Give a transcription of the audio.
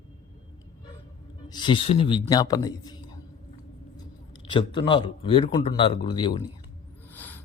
శిష్యుని విజ్ఞాపన ఇది. చెప్తున్నారు, వేడుకుంటున్నారు గురుదేవుని.